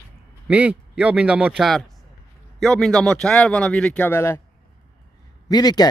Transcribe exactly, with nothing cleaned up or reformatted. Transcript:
Mi? Jobb, mint a mocsár. Jobb, mint a mocsár. El van a Vilike vele. Vilike!